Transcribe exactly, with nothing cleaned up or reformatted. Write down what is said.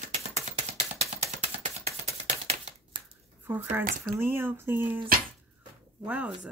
Four cards for Leo, please. Wowza.